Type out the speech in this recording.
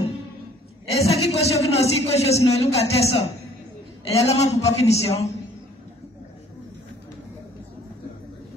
Esaki ikosiok nosi ikosios noi luka Teso. Eyalama apupokin isio.